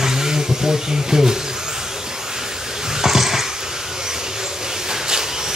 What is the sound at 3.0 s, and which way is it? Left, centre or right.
Dog, centre.